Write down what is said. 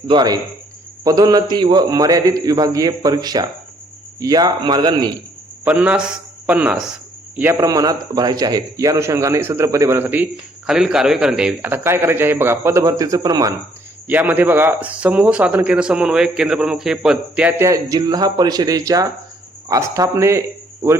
द्वारे पदोन्नती व मर्यादित विभागीय परीक्षा या मार्गांनी 50-50 या प्रमाणात भरायचे आहेत. या अनुषंगाने सदर पदे भरण्यासाठी खालील कारवाई करण्यात यावी. आता काय करायचे आहे बघा, पदभरतीचं प्रमाण यामध्ये बघा, समूह साधन केंद्र समन्वयक केंद्र प्रमुख हे पद त्या त्या जिल्हा परिषदेच्या आस्थापनेवर.